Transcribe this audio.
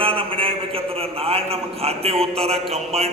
ನಮ್ಮ ಮನ್ಯಾಗ ಬೇಕಂದ್ರೆ ನಾಳೆ ನಮ್ಮ ಖಾತೆ ಉತ್ತಾರ ಕಂಬೈನ್.